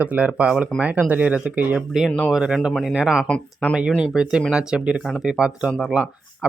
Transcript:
இருப்பா. அவளுக்கு மயக்கம் தெளிகிறதுக்கு எப்படியும் இன்னும் ஒரு 2 மணி நேரம் ஆகும். நம்ம ஈவினிங் போய்ட்டு மீனாட்சி எப்படி இருக்கான்னு போய் பார்த்துட்டு வந்துடலாம்.